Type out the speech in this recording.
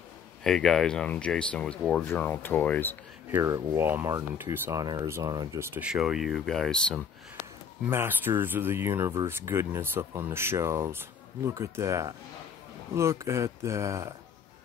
Hey guys, I'm Jason with War Journal Toys here at Walmart in Tucson, Arizona, just to show you guys some Masters of the Universe goodness up on the shelves. Look at that. Look at that.